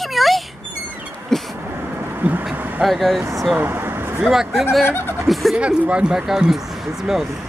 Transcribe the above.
All right, guys, so we walked in there. We had to walk back out because it smells.